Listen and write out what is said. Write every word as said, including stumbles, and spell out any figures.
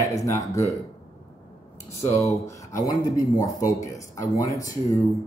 That is not good. So I wanted to be more focused. I wanted to